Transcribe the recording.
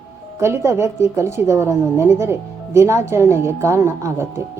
ಕಲಿತ ವ್ಯಕ್ತಿ ಕಲಿಸಿದವರನ್ನು ನೆನೆದರೆ ದಿನಾಚರಣೆಗೆ ಕಾರಣ ಆಗತ್ತೆ.